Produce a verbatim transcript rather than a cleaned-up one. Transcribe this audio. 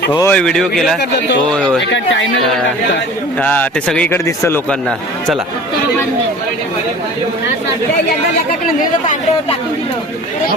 होय, व्हिडिओ केला. होय होय एका चॅनलवर. हा, ते सगळीकडे दिसतं लोकांना. चला. एकदा एकाकडे नेलं, पांढऱ्यावर टाकून दिलं.